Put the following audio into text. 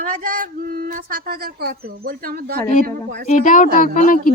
হাজার না 7,000 কত বলছে আমার দরকার নেই, আমার পয়সা। এটাও টাকা নাকি?